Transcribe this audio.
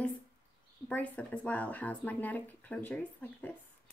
This bracelet as well has magnetic closures like this.